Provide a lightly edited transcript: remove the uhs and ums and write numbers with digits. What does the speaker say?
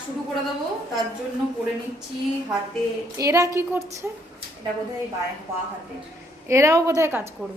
শুরু করে দেবো, তার জন্য করে নিচ্ছি হাতে। এরা কি করছে? এটা বোধহয় বা হাতের। এরাও বোধহয় কাজ করবে।